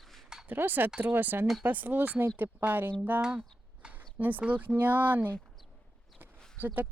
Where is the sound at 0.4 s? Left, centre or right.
Right.